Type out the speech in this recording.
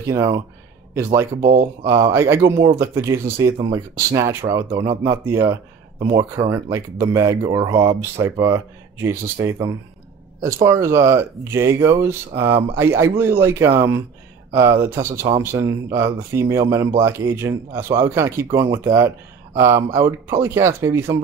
You know, is likable. I go more of like the Jason Statham like Snatch route though, not the more current like the Meg or Hobbs type Jason Statham. As far as Jay goes, I really like the Tessa Thompson, the female Men in Black agent. So I would kind of keep going with that. I would probably cast maybe.